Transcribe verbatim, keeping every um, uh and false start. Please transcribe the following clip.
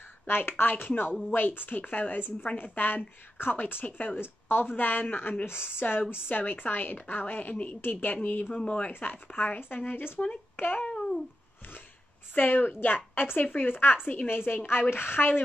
Like, I cannot wait to take photos in front of them. I can't wait to take photos of them. I'm just so, so excited about it, and it did get me even more excited for Paris, and I just want to go. So yeah, episode three was absolutely amazing. I would highly